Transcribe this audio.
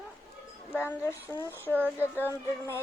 Ben de şunu şöyle döndürmeye.